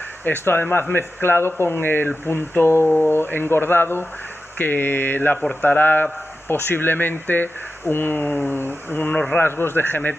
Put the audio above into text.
Esto además mezclado con el punto engordado, que le aportará posiblemente unos rasgos de genética.